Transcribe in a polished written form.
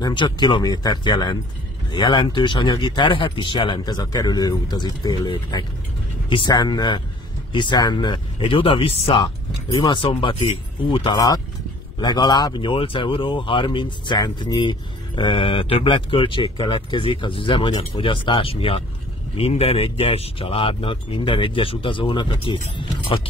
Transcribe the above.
Nem csak kilométert jelent, jelentős anyagi terhet is jelent ez a kerülőút az itt élőknek. Hiszen egy oda-vissza Rimaszombati út alatt legalább 8 euró 30 centnyi többletköltség keletkezik az üzemanyagfogyasztás miatt. Minden egyes családnak, minden egyes utazónak, aki